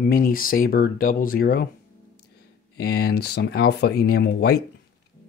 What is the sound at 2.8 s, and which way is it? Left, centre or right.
Speech, left.